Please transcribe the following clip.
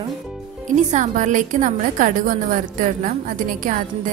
ഇനി സാമ്പാറിലേക്ക് നമ്മൾ കടുകൊന്ന് വറുത്തിടണം. അതിനേക്ക് ആദ്യം